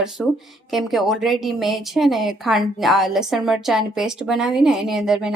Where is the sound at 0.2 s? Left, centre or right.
Centre.